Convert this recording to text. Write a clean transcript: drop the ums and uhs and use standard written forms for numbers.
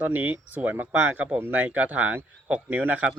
ต้นนี้สวยมากๆครับผมในกระถาง 6 นิ้วนะครับ